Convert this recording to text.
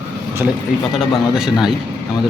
আসলে এই পাতাটা বাংলাদেশে নাই, আমাদের।